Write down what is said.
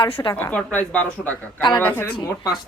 1200 টাকা। Offer price 1200 টাকা। Colour আছে মোট 5।